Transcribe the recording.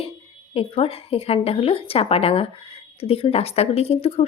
এরপর এখানটা হলো চাপাডাঙ্গা। তো দেখুন রাস্তাগুলি কিন্তু খুব